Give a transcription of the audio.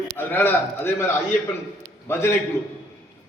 அதனால அதே மாதிரி ஐயப்பன் பஜனை குழு.